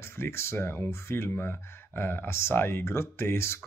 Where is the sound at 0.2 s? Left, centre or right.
Left.